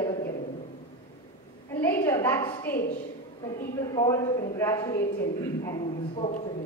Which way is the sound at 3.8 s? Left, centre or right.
Centre.